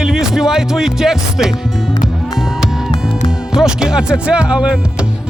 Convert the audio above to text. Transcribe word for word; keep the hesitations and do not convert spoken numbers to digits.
Львів співає твої тексти. Трошки ацяця, але.